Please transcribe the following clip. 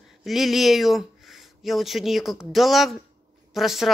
Лелею. Я вот сегодня ей как дала просрать.